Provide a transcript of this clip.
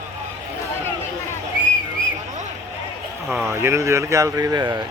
8,000 క్యాలరీలు.